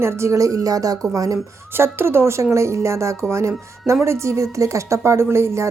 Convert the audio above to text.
എനർജികളെ ഇല്ലാതാക്കുവാനും ശത്രുദോഷങ്ങളെ ഇല്ലാതാക്കുവാനും നമ്മുടെ ജീവിതത്തിലെ കഷ്ടപ്പാടുകളെ.